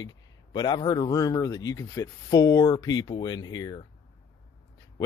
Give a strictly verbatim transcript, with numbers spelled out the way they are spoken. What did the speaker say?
But I've heard a rumor that you can fit four people in here.